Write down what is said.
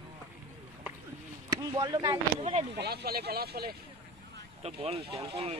বলটো কাইলৈ দিব। তই বল টেনচন।